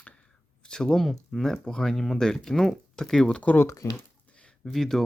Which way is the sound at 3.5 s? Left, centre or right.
Left.